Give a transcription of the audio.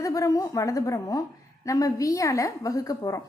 இடதுபுறமும் வலதுபுறமும் நம்ம வியால் வகுக்க போகிறோம்.